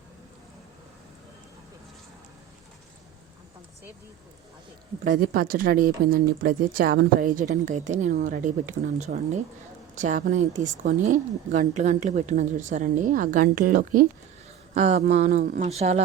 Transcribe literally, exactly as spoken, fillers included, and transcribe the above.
ఇప్పుడైతే పచ్చడి రెడీ అయిపోయిందండి. ఇప్పుడైతే చేపను ఫ్రై చేయడానికి అయితే నేను రెడీ పెట్టుకున్నాను చూడండి. చేపని తీసుకొని గంటలు గంటలు పెట్టుకున్నాను చూసారండి. ఆ గంటల్లోకి మనం మసాలా.